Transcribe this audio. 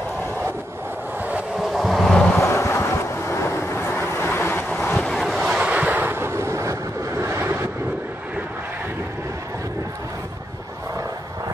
(no speech)